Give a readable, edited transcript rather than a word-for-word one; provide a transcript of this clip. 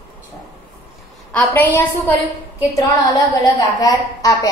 આપણે અહીંયા શું કર્યું કે ત્રણ અલગ અલગ આકાર આપ્યા.